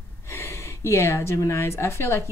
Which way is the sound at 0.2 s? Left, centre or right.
Left.